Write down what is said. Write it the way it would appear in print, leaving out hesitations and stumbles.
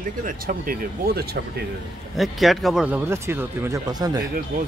लेकिन अच्छा मटेरियल, बहुत अच्छा मटेरियल है। कैट का बड़ा ज़बरदस्त चीज़ होती है, मुझे पसंद है। बहुत।